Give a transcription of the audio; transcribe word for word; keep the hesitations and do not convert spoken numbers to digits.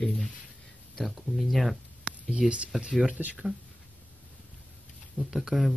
Так, у меня есть отверточка. Вот такая.